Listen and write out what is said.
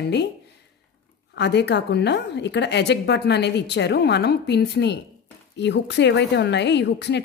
అండి. అదే కాకుండా ఇక్కడ ఎజెక్ట్ బటన్ అనేది ఇచ్చారు. మనం పిన్స్ని, ఈ హుక్స్ ఏవైతే ఉన్నాయో ఈ హుక్స్ని